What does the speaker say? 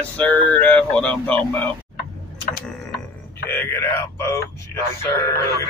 Sir, that's what I'm talking about. Check it out, folks. Yes, sir. Look at